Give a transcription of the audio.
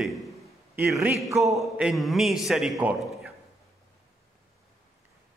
Y rico en misericordia.